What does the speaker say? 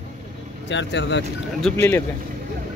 चार चार दाती. झुपलेले आहेत का?